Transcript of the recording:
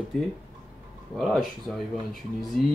Voilà, je suis arrivé en Tunisie.